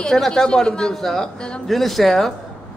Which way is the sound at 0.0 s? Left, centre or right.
Centre.